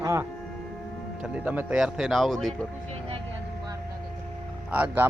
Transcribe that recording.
હા. જલ્દી તમે તૈયાર થઈને આવો ઉદયપુર. આ ગામ.